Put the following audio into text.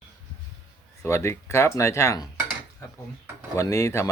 สวัสดีครับนายช่าง ครับผม วันนี้ทำ